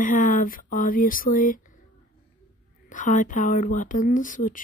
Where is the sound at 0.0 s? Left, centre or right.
Left.